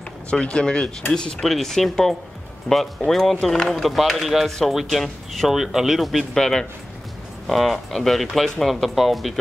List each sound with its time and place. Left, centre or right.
0.3 s speech: left
1.5 s speech: centre
4.5 s speech: centre
4.7 s speech: centre